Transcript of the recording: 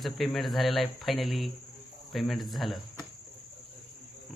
Payment झालेलं आहे, finally payment झालं.